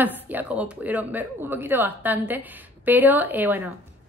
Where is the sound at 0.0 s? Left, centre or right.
Centre.